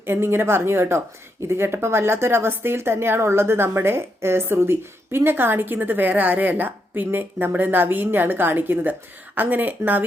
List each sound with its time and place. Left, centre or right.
0.0 s a woman's voice: right